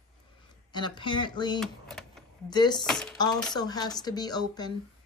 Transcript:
And apparently this also has to be open.